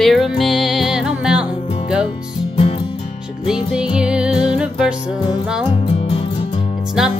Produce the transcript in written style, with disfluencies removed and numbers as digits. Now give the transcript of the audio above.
Experimental mountain goats should leave the universe alone. It's not